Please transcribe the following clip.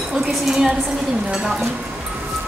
Lucas, did you notice anything new about me?